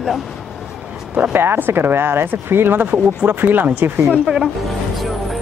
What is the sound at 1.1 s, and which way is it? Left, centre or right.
Speech, right.